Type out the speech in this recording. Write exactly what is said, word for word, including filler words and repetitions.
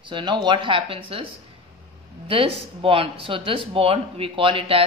So now what happens is this bond, so this bond we call it as